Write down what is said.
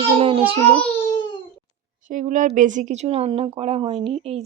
সেগুলো এনেছিল, সেগুলো আর বেশি কিছু রান্না করা হয়নি। এই।